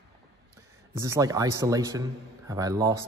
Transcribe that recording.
Is this like isolation? Have I lost